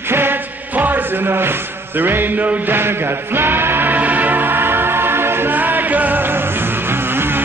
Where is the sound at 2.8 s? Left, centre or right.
Right.